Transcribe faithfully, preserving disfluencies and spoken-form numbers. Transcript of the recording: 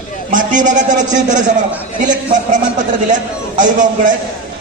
माती विभागाचा बक्षीस वितरण समारंभ दिले, प्रमाणपत्र दिल्यात आयुभाऊंकडे आहेत.